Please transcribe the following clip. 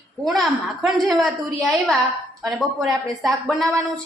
કૂણા માખણ જેવા તુરિયા આવ્યા અને બપોરે આપણે શાક બનાવવાનું છે.